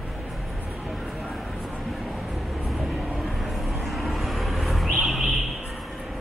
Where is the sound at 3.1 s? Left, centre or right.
Centre.